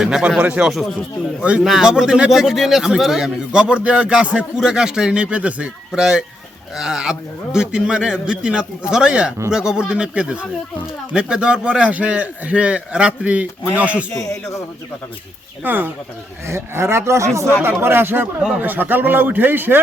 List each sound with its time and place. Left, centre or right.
0.0 s a man's voice: centre
15.6 s a man's voice: right
16.5 s speech: right
17.6 s a man's voice: right